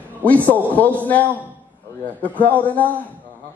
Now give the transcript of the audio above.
We so close now. Oh, yeah. The crowd and I.